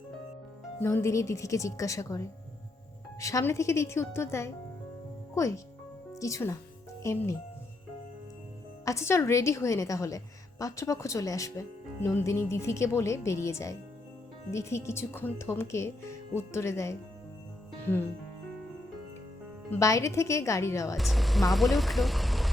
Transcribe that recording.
নন্দিনী দিথিকে জিজ্ঞাসা করে। সামনে থেকে দিথি উত্তর দেয়, কই কিছু না, এমনি। আচ্ছা চল রেডি হয়ে নে তাহলে, পাত্রপক্ষ চলে আসবে। নন্দিনী দিথিকে বলে বেরিয়ে যায়। দিথি কিছুক্ষণ থমকে উত্তরে দেয়, হুম। বাইরে থেকে গাড়ির আওয়াজ। মা বলে উঠল,